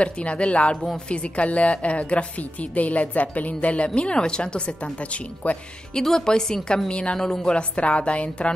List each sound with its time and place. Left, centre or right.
0.0 s a woman's voice: left
5.9 s a woman's voice: centre
6.9 s a woman's voice: left
7.2 s a woman's voice: centre
7.7 s a woman's voice: left